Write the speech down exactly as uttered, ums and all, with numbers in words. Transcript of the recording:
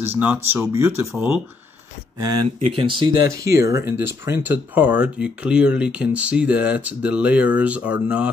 Is not so beautiful. And you can see that here in this printed part, you clearly can see that the layers are not.